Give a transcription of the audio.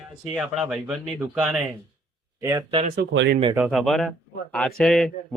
છીએ આપણા ભાઈબંધની દુકાને. એ અત્યારે શું ખોલીને બેઠો ખબર હે? આ છે.